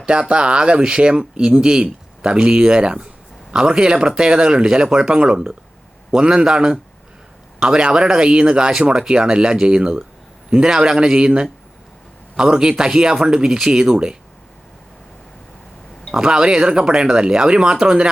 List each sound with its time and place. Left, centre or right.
0.0 s speech: right
16.1 s speech: centre